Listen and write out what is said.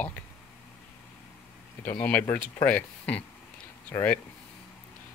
I don't know my birds of prey. It's alright.